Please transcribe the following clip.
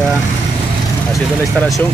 Haciendo la instalación.